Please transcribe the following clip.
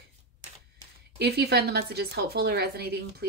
If you find the messages helpful or resonating, please